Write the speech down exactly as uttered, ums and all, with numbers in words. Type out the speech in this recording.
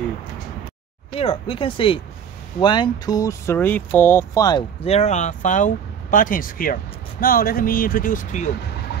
Here we can see one, two, three, four, five. There are five buttons here. Now let me introduce to you.